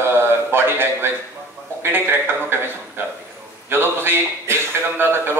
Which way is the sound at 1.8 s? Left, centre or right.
Right.